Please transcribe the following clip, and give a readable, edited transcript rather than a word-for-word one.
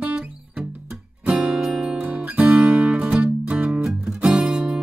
(no speech)